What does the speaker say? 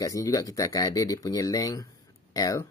Kat sini juga kita akan ada dia punya length L.